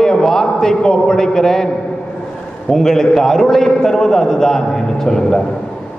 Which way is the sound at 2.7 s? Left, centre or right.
Centre.